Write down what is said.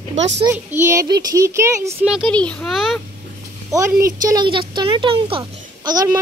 बस ये भी ठीक है। इसमें अगर यहाँ और नीचे लग जाता ना टांका, अगर।